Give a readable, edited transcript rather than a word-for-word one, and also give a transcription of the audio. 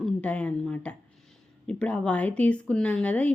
ఉంటాయన్నమాట. ఇప్పుడు ఆ వాయి తీసుకున్నాం కదా.